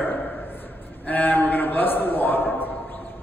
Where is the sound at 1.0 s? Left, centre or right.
Left.